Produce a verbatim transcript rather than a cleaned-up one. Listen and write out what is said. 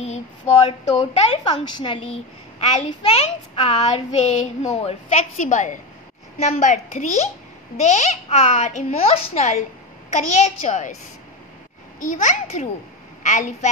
For total functionally, elephants are way more flexible. Number three, they are emotional creatures. Even through elephants